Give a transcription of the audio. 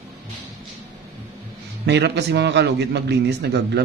Mahirap kasi mga kalugit maglinis, nagaglove.